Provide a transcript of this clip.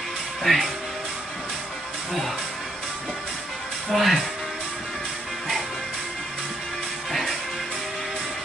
3, 4, 5.